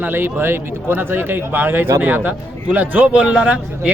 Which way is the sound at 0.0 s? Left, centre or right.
Right.